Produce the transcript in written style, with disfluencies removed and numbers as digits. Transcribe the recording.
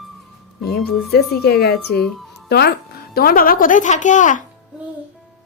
মেয়ে বুঝতে শিখে গেছে। তোমার তোমার বাবা কোথায় থাকে?